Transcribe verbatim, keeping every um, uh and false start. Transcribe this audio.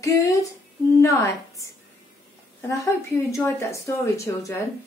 Good night. And I hope you enjoyed that story, children.